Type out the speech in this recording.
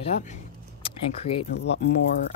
It up and create a lot more.